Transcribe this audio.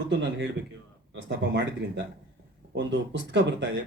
ನಾನು ಹೇಳಬೇಕು, ಪ್ರಸ್ತಾಪ ಮಾಡಿದ್ರಿಂದ ಒಂದು ಪುಸ್ತಕ ಬರ್ತಾ ಇದೆ.